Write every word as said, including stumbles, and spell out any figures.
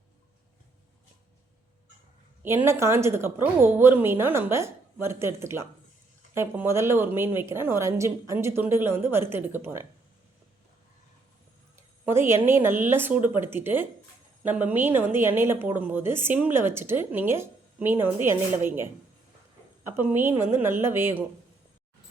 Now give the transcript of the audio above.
எண்ணெய் காஞ்சதுக்கப்புறம் ஒவ்வொரு மீனாக நம்ம வறுத்து எடுத்துக்கலாம். நான் இப்போ முதல்ல ஒரு மீன் வைக்கிறேன். நான் ஒரு அஞ்சு அஞ்சு துண்டுகளை வந்து வறுத்து எடுக்க போகிறேன். முதல் எண்ணெயை நல்லா சூடுபடுத்திட்டு நம்ம மீனை வந்து எண்ணெயில் போடும்போது சிம்மில் வச்சுட்டு நீங்கள் மீனை வந்து எண்ணெயில் வைங்க. அப்போ மீன் வந்து நல்லா வேகும்.